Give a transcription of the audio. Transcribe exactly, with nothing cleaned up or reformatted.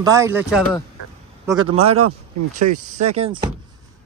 Bay, let's have a look at the motor. Give me two seconds.